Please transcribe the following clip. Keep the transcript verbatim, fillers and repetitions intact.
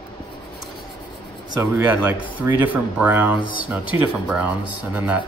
So we had like three different browns, no, two different browns, and then that.